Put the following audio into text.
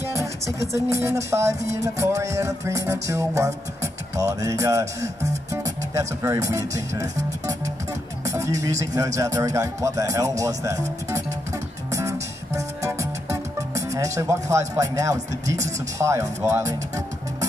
And a 6 and a E and a 5 E and a 4 E and a 3 and a 2, 1. Oh, there you go. That's a very weird thing to do. A few music nerds out there are going, what the hell was that? And actually, what Kai's playing now is the digits of pi on violin.